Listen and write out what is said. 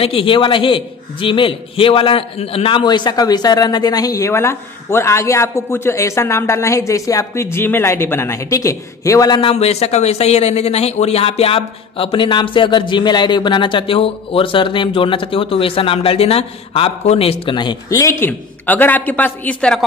कि ये वाला है जीमेल, ये वाला नाम वैसा का वैसा रहना देना है ये वाला, और आगे आपको कुछ ऐसा नाम डालना है जैसे आपकी जीमेल आईडी बनाना है, ठीक है। ये वाला नाम वैसा का वैसा ही रहने देना है। और यहाँ पे आप अपने नाम से अगर जीमेल आईडी बनाना चाहते हो और सरनेम जोड़ना चाहते हो तो वैसा नाम डाल देना, आपको नेक्स्ट करना है। लेकिन अगर आपके पास इस तरह का